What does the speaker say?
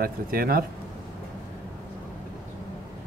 Retainer.